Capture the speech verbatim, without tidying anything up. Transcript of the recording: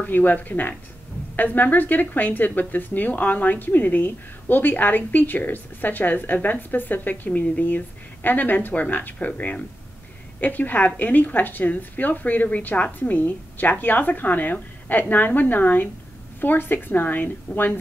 Overview of Connect. As members get acquainted with this new online community, we'll be adding features such as event-specific communities and a mentor match program. If you have any questions, feel free to reach out to me, Jackie Azzacano, at nine one nine, four six nine, one